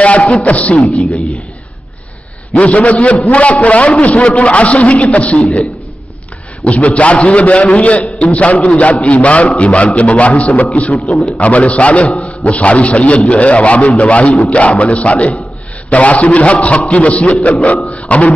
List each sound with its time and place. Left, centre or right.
0.0 s a man's voice: left
2.5 s a man's voice: left